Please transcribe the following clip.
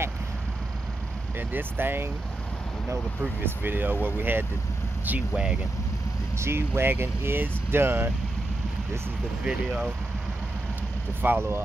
And this thing, you know the previous video where we had the Gwagen. The Gwagen is done. This is the video to follow.